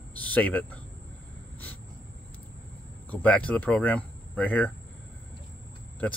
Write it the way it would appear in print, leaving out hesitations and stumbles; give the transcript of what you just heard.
Save it. Go back to the program right here. That's